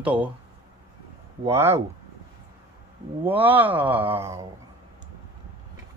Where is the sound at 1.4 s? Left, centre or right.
Centre.